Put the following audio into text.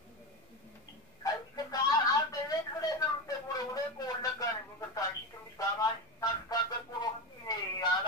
ይቅርታ፣ አንተ የት ብለህ ነው የምትደውለው? እኔ እኮ ወለጋ ነኝ። ይቅርታ፣ እሺ፣ ትንሽ በአማርኛ ስታገር ነው እንጂ እኔ።